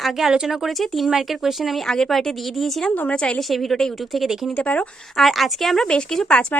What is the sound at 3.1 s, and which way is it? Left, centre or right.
Speech, left.